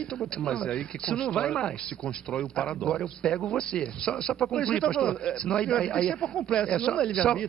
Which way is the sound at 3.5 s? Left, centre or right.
Left.